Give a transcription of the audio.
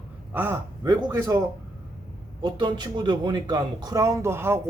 아, 외국에서 어떤 친구들 보니까 뭐 크라운도 하고.